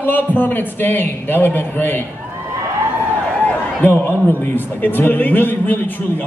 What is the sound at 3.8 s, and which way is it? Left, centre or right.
A man's voice, left.